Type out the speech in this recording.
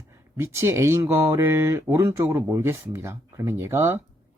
밑이 a인 거를 오른쪽으로 몰겠습니다. 그러면 얘가